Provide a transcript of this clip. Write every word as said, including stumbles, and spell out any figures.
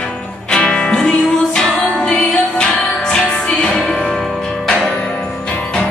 But it was only a fantasy.